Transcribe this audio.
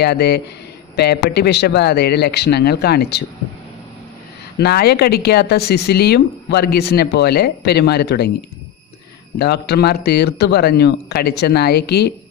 പേപ്പട്ടി വിഷബാധയുടെ ലക്ഷണങ്ങൾ കാണിച്ചു. നായ കടിക്കാത്ത സിസിലിയും വർഗീസിനെ പോലെ പെരുമാറി തുടങ്ങി. ഡോക്ടർമാർ തീർത്തു പറഞ്ഞു, കടിച്ച നായയ്ക്ക്